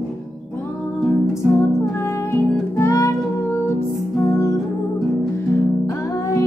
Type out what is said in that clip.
Want a plane that loops the loop. I